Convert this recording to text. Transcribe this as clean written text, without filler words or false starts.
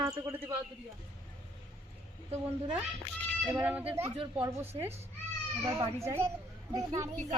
হাতে করে দিবা। তো বন্ধুরা, এবার আমাদের পুজোর পর্ব শেষ, এবার বাড়ি যাই, দেখি কি।